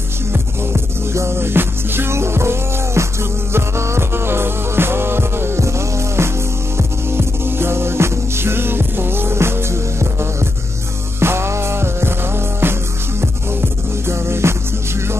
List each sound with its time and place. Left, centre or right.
0.3 s music: right
11.1 s music: right